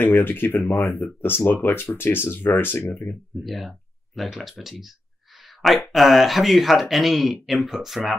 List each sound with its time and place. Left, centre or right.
0.0 s speech: left
3.4 s speech: centre
5.4 s a sound: centre
5.9 s speech: centre